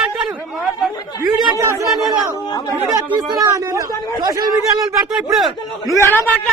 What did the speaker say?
అంటాను. వీడియో చేస్తున్నా నేను, వీడియో తీస్తున్నా నేను, సోషల్ మీడియాలో పెడతా. ఇప్పుడు నువ్వు ఎలా మాట్లాడు?